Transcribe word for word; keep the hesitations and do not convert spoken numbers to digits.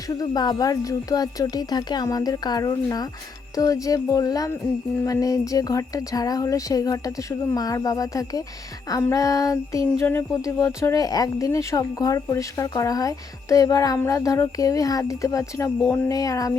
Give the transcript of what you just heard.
শুধু বাবার জুতো আর চটি থাকে, আমাদের কারোর না। তো যে বললাম মানে যে ঘরটা ঝাড়া হলো সেই ঘরটাতে শুধু মা আর বাবা থাকে। আমরা তিনজনে প্রতি বছরে একদিনে সব ঘর পরিষ্কার করা হয়। তো এবার আমরা ধরো কেউই হাত দিতে পারছি না, বোন নেই আর আমি।